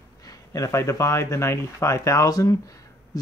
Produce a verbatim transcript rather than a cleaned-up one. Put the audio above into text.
And if I divide the ninety-five thousand